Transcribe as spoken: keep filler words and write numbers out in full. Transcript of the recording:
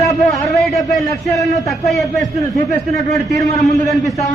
దాదాపు అరవై డెబ్బై లక్షలను తక్కువ చెప్పేస్తున్న చూపిస్తున్నటువంటి తీర్మానం ముందు కనిపిస్తా.